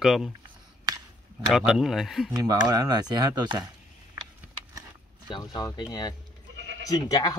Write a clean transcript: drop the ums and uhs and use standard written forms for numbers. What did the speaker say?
Cơm cho tỉnh lại. Nhưng bảo đảm là sẽ hết tô xài. Chào so cả nhà. Chiên cá.